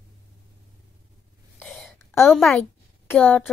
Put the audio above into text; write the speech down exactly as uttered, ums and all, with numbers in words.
Oh my god.